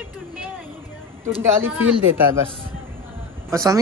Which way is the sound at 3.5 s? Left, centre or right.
Centre.